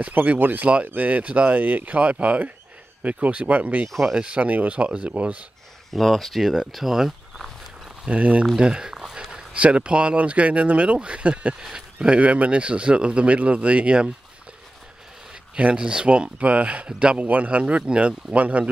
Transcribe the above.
Probably what it's like there today at Kuitpo, but of course it won't be quite as sunny or as hot as it was last year at that time. And set of pylons going down the middle, very reminiscent of the middle of the Canton Swamp double 100, you know, 100